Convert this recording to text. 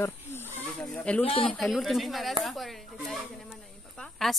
El último, el último. Muchísimas gracias por el detalle que le manda a mi papá. Ah,